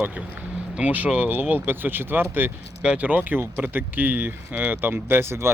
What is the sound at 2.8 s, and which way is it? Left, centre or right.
Speech, right.